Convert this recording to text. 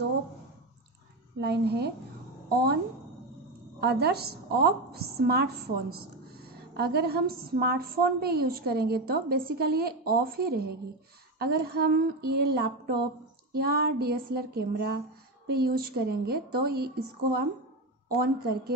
दो लाइन है, on others of smartphones. अगर हम स्मार्टफोन पे यूज करेंगे तो बेसिकली ये ऑफ ही रहेगी। अगर हम ये लैपटॉप या DSLR camera पे यूज करेंगे तो ये इसको हम ऑन करके।